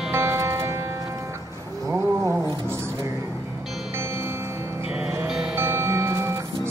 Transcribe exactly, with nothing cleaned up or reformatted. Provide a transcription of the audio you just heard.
Oh, say, can you